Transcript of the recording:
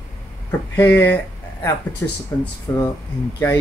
Prepare our participants for engagement.